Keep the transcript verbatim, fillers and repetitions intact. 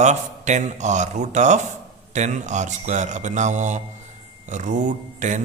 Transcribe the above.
Of ten r, root of ten r square. அப்போ என்ன ஆகும்? Root ten.